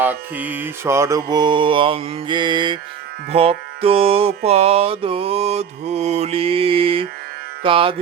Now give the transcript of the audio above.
রাখি সর্ব অঙ্গে ভক্ত পদ ধূলি। কাঁধে।